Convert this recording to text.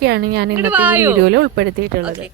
ഞാൻ ഇന്നത്തെ ഈ വീഡിയോയിൽ ഉൾപ്പെടുത്തിയിട്ടുള്ളത്.